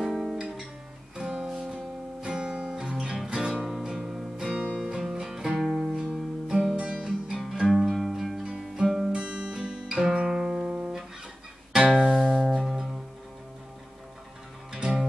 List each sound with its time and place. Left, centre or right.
0.0 s guitar: centre
1.1 s music: centre
2.2 s guitar: right
3.3 s music: right
7.6 s music: centre
9.1 s guitar: right
11.7 s music: centre
14.7 s music: right